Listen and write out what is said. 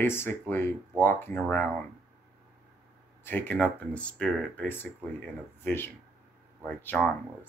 Basically walking around, taken up in the spirit, basically in a vision, like John was.